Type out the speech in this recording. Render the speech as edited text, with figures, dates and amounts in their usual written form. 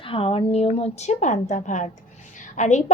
খাওয়ার নিয়ম হচ্ছে পান্তা ভাত। আর এই।